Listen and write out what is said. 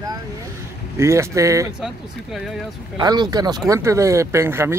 Y algo que nos cuente de Penjamillo.